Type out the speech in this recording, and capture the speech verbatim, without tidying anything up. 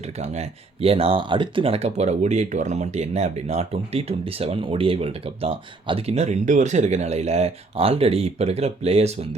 இருக்காங்க. ஏன்னா அடுத்து நடக்க போகிற ஓடிஐ டோர்னமெண்ட் என்ன அப்படின்னா twenty twenty seven O D I World Cup தான். அதுக்கு இன்னும் ரெண்டு வருஷம் இருக்கிற நிலையில் ஆல்ரெடி இப்போ இருக்கிற பிளேயர்ஸ் வந்து.